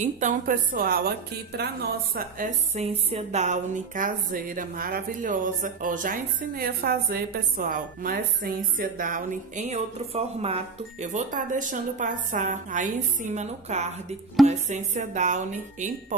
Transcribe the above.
Então, pessoal, aqui para nossa essência Downy caseira maravilhosa. Ó, já ensinei a fazer, pessoal, uma essência Downy em outro formato. Eu vou estar deixando passar aí em cima no card uma essência Downy em pó.